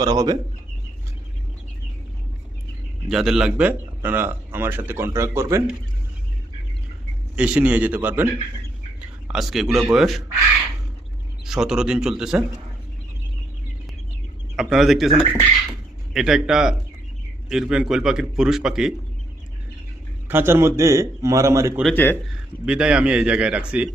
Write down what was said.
করা হবে। যাদের লাগবে আপনারা আমার সাথে কন্ট্যাক্ট করবেন, এসে নিয়ে যেতে পারবেন। আজকে এগুলোর বয়স 17 দিন চলতেছে। আপনারা দেখতেছেন এটা একটা ইউরোপিয়ান কোয়েল পাখির পুরুষ পাখি, খাঁচার মধ্যে মারামারি করেছে বিদায় আমি এই জায়গায় রাখছি।